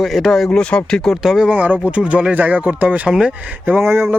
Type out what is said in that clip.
এগুলো সব ঠিক করতে হবে এবং আরও প্রচুর জলের জায়গা করতে হবে সামনে। এবং আমি আপনাদের